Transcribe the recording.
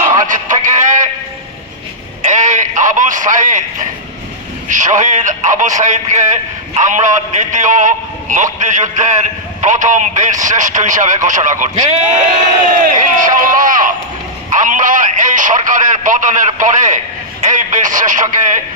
আজ থেকে এই আবু সাইদ, শহীদ আবু সাইদকে আমরা দ্বিতীয় মুক্তিযুদ্ধের প্রথম বীর শ্রেষ্ঠ হিসাবে ঘোষণা করছি। ইনশাআল্লাহ আমরা এই সরকারের পতনের পরে এই বীর শ্রেষ্ঠকে।